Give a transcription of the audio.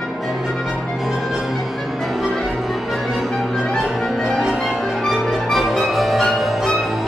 (no speech)